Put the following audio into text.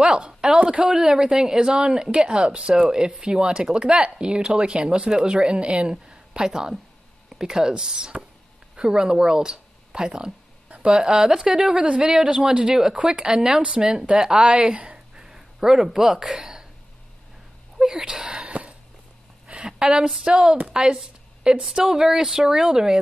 Well. And all the code and everything is on GitHub, so if you want to take a look at that, you totally can. Most of it was written in Python, because who run the world? Python. But that's going to do it for this video. Just wanted to do a quick announcement that I wrote a book. Weird. And it's still very surreal to me.